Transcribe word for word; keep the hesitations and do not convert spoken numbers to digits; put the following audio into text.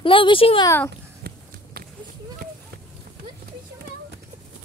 No, wishing well.